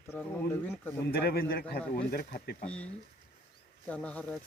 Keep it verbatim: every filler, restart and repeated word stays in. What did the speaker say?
मित्रांनो, नवीन कदम उंदरं बिंदर खात उंदर खाते पाक. की त्यांना हा रॅक.